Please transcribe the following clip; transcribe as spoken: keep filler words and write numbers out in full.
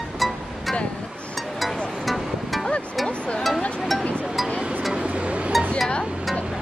That. That looks awesome. I wanna try the pizza there. Yeah?